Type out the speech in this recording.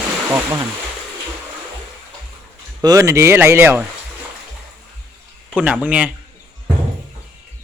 ออกบ่หั่น เออ นั่นเด้ ไหลแล้ว พุ้นน่ะ เบิ่งแหน่